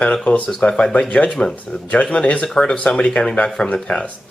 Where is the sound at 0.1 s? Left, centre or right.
Left.